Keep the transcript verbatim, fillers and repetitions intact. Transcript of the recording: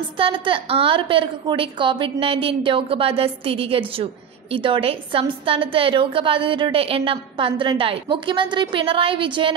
സംസ്ഥാനത്ത് ആറ് പേർക്ക് കൂടി കോവിഡ് നയൻറ്റീൻ രോഗബാധ സ്ഥിരീകരിച്ചു. ഇതോടെ സംസ്ഥാനത്ത് രോഗബാധിതരുടെ എണ്ണം പന്ത്രണ്ടായി. മുഖ്യമന്ത്രി പിണറായി വിജയൻ.